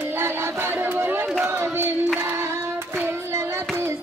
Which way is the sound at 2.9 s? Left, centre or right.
Right.